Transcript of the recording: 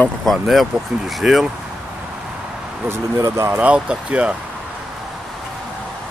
Com a neve, um pouquinho de gelo. Gasolineira da Arauto, aqui a.